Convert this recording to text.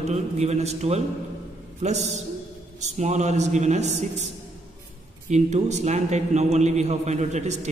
Given as 12 plus small r is given as 6 into slant height. Now only we have found out, that is 10.